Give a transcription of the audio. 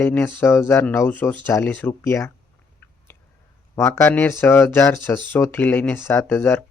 લઈને 6940 રૂપિયા. વાંકાનેર 6600થી લઈને 7000.